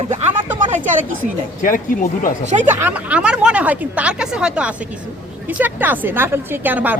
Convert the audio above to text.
আমার তো মনে হয় চেয়ারে কিছুই নাই। চেয়ারে কি মধুটা আছে? সেই তো আমার মনে হয়, কিন্তু তার কাছে হয়তো আছে কিছু, কিছু একটা আছে, না হলে সে কেন বারবার।